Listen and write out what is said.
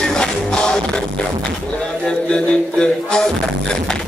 Yeah, them.